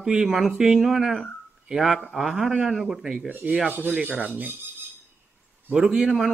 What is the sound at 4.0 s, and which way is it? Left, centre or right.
Dishes, right.